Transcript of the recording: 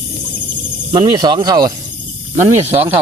มันมีสองเท่า มันมีสองเท่า